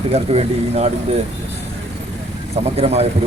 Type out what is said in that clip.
നാട്ടുകാർക്ക് വേണ്ടി ഈ നാടിന്റെ സമഗ്രമായ.